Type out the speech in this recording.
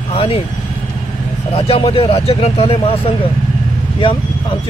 आणि राज्यामध्ये राज्य ग्रंथालय महासंघ ही आमची.